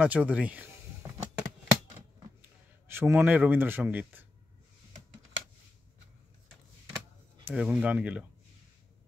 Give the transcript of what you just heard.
চৌধুরী, সুমনের রবীন্দ্রসঙ্গীত। দেখুন গানগুলো।